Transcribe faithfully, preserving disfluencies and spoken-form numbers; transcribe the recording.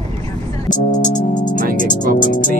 Man get guap and play.